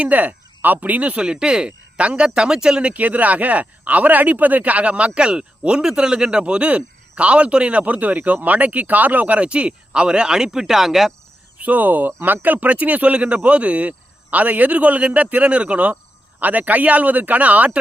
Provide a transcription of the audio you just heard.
இந்த அப்படின்னு சொல்லிட்டு தங்க தமிழ்ச்செல்வனுக்கு எதிராக அவரை அடிப்பதற்காக மக்கள் ஒன்று திரளுகின்ற போது காவல்துறையினை பொறுத்த வரைக்கும் மடக்கி காரில் உட்கார வச்சு அவரை அனுப்பிட்டாங்க. ஸோ மக்கள் பிரச்சனையை சொல்லுகின்ற போது அதை எதிர்கொள்கின்ற திறன் இருக்கணும், அதை கையாள்வதற்கான ஆற்றல்.